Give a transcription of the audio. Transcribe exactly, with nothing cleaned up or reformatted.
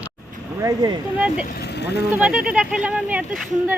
আমরা এই যে তোমরা দে- তোমাদেরকে দেখাইলাম আমি এত সুন্দর।